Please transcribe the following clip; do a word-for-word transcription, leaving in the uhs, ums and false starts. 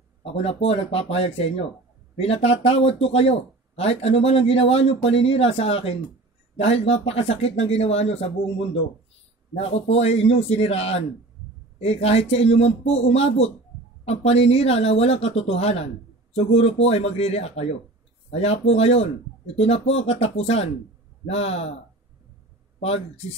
Ako na po nagpapahayag sa inyo. Pinatatawad ko kayo kahit anuman ang ginawa niyo paninira sa akin dahil mapakasakit ng ginawa niyo sa buong mundo na ako po ay inyong siniraan. Eh kahit sa inyo man po umabot ang paninira na walang katotohanan, siguro po ay magre-react kayo. Kaya po ngayon, ito na po ang katapusan na pag.